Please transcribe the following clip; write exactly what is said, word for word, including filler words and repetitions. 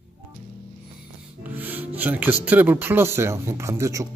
자, 이렇게 스트랩을 풀었어요. 반대쪽.